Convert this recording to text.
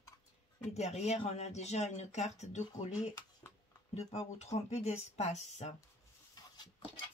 Et derrière, on a déjà une carte de coller, de ne pas vous tromper d'espace.